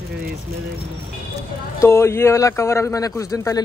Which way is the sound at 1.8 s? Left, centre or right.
Centre.